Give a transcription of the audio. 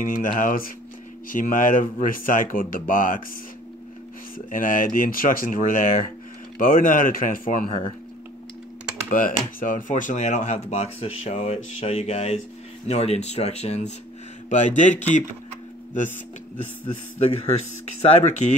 The house, she might have recycled the box, and the instructions were there, but I wouldn't know how to transform her. But so unfortunately, I don't have the box to show you guys, nor the instructions. But I did keep her Cyberki.